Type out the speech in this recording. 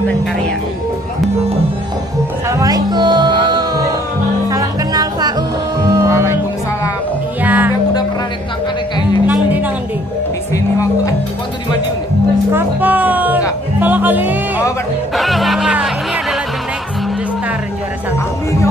Bentar ya. Assalamualaikum. Salam kenal, Faul. Waalaikumsalam. Iya. Tapi aku udah pernah lihat kakak deh kayaknya. Nang di. Di sini waktu di Madiun ya? Kapan? Enggak. Salah kali. Oh, berarti Salah. Ini adalah the next the star juara satu.